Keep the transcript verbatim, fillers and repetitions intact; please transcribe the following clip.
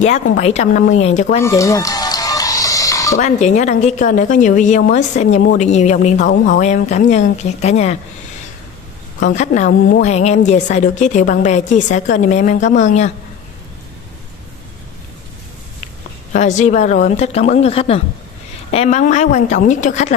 Giá cũng bảy trăm năm mươi ngàn cho các anh chị nha. Các anh chị nhớ đăng ký kênh để có nhiều video mới xem và mua được nhiều dòng điện thoại ủng hộ em. Cảm ơn cả nhà. Còn khách nào mua hàng em về xài được giới thiệu bạn bè, chia sẻ kênh thì em em cảm ơn nha. Rồi G ba rồi em thích cảm ứng cho khách nè. Em bán máy quan trọng nhất cho khách là